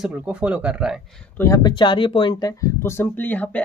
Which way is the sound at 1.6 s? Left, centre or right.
Left.